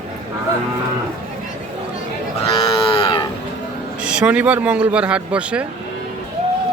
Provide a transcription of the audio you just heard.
শনিবার মঙ্গলবার হাট বসে।